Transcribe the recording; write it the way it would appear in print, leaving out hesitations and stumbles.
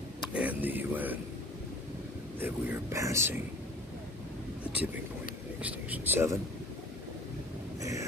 And the UN that we are passing the tipping point in Extinction 7.